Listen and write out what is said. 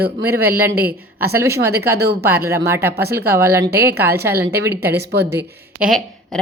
మీరు వెళ్ళండి. అసలు విషయం అది కాదు పార్లర్ అమ్మ, టపాసులు కావాలంటే కాల్చాలంటే వీడికి తడిసిపోద్ది. ఏహే.